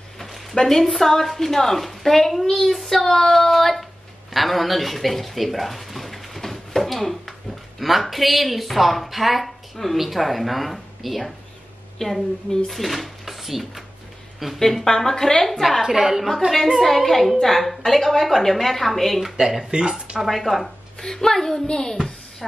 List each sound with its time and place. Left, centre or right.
0.2 s a sound: centre
0.6 s a woman's voice: centre
0.8 s a woman's voice: centre
14.7 s a woman's voice: centre
15.8 s a woman's voice: centre
16.7 s a woman's voice: centre
19.6 s speech: right
20.2 s a woman's voice: centre
21.2 s a woman's voice: centre
21.6 s a child's voice: left
22.4 s a woman's voice: centre